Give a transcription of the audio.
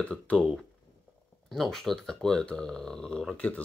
ТОУ. Ну, что это такое? Это ракеты.